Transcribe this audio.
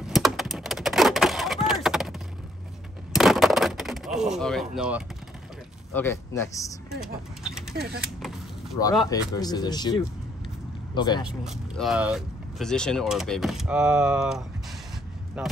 Okay, Noah. Okay. Okay, next. Rock, paper, scissors, shoot. Shoot. Okay. Smash me. Position or baby? No.